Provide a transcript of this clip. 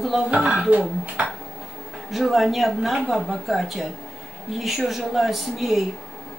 Угловой дом. Жила не одна баба Катя, еще жила с ней.